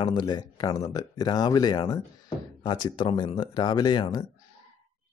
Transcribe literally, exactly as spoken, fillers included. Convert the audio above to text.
കാണുന്നില്ലേ? കാണുന്നുണ്ട്. രാവിലെയാണ് ആ ചിത്രം എന്ന്, രാവിലെയാണ്.